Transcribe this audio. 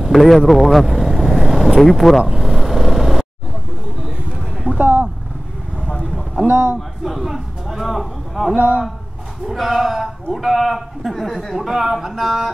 ಬೆಳಗ್ಗೆ ಆದರೂ ಹೋಗೋಣ ಜೈಪುರ. ಊಟ ಅನ್ನ ಅನ್ನ ಊಟ ಊಟ ಊಟ ಅನ್ನ.